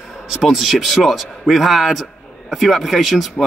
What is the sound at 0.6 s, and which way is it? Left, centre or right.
Speech, centre.